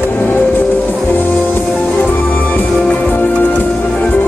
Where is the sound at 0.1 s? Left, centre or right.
Left.